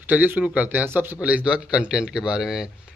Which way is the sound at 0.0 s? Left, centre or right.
Right.